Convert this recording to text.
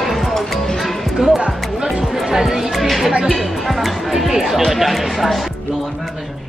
ร้อนมากเลยตอนนี้